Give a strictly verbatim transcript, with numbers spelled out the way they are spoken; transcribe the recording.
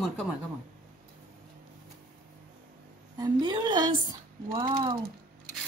On, come on, come on. Ambulance. Wow.